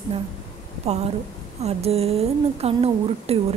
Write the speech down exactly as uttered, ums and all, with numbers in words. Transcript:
பாரு அதுன்னு கண்ணை உருட்டி.